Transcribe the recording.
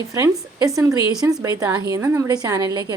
Friends, SN creations by Thahi എന്ന നമ്മുടെ ചാനലിലേക്ക്.